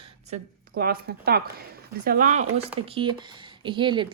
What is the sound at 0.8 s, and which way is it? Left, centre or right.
A woman's voice, right.